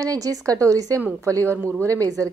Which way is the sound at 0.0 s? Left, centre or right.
Right.